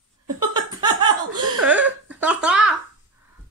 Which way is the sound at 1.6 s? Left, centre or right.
Centre.